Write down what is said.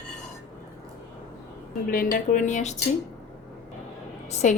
Blender করে নিয়ে আসছি।